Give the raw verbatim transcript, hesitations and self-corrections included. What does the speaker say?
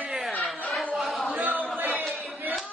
You. No way.